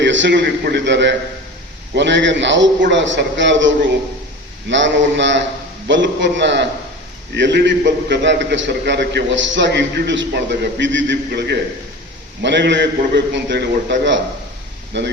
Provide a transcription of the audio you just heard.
ಹೆಸರುಗಳು ಇಟ್ಕೊಂಡಿದ್ದಾರೆ. ಕೊನೆಗೆ ನಾವು ಕೂಡ ಸರ್ಕಾರದವರು, ನಾನು ಅವ್ರನ್ನ ಬಲ್ಪನ್ನ LED bulb Karnataka ಸರ್ಕಾರಕ್ಕೆ ಹೊಸದಾಗಿ ಇಂಟ್ರೊಡ್ಯೂಸ್ ಮಾಡಿದಾಗ, ಬೀದಿ ದೀಪಗಳಿಗೆ ಮನೆಗಳಿಗೆ ಕೊಡಬೇಕು ಅಂತ ಹೇಳಿ ಹೊರಟಾಗ ನನಗೆ.